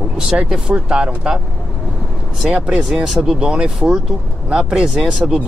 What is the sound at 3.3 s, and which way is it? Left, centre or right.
Speech, centre.